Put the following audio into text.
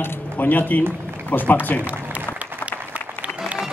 Oñatin ospatzen.